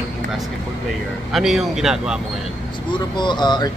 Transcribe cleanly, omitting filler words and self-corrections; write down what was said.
Maging basketball player, ano yung ginagawa mo ngayon? Siguro po,